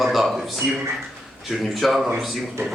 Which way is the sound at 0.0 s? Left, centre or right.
Centre.